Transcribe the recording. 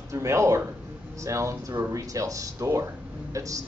Through mail order, selling through a retail store. It's